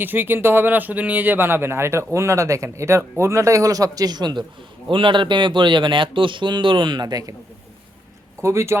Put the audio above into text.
কিছুই কিনতে হবে না, শুধু নিয়ে যেয়ে বানাবেন। আর এটার ওড়নাটা দেখেন, এটার ওড়নাটাই হলো সবচেয়ে সুন্দর। ওড়নাটার প্রেমে পড়ে যাবেন, এত সুন্দর ওড়না দেখেন, খুবই।